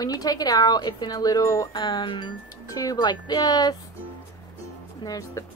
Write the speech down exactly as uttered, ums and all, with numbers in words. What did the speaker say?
When you take it out, it's in a little um, tube like this. And there's the